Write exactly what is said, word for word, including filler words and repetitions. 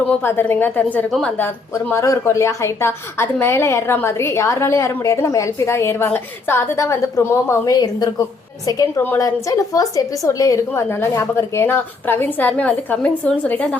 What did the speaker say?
Promo பார்த்துருந்தீங்கன்னா தெரிஞ்சிருக்கும். அந்த ஒரு மரம் இருக்கும் இல்லையா ஹைட்டா, அது மேலே ஏறுற மாதிரி யாருனாலும் ஏற முடியாது, நம்ம எல்பி தான் ஏறுவாங்க. ஸோ அதுதான் வந்து ப்ரோமோவாகவே இருந்திருக்கும். செகண்ட் ப்ரோமோல இருந்துச்சு, இல்லை ஃபர்ஸ்ட் எபிசோட்லேயே இருக்கும். அதனால ஞாபகம் இருக்கு. ஏன்னா பிரவீன் சாருமே வந்து கம்மிங் சூன் சொல்லிட்டு அந்த.